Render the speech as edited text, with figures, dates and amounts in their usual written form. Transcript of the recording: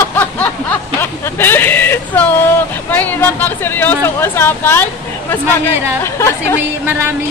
So, mahirap ang seryosong usapan. Mas Mahirap kasi may maraming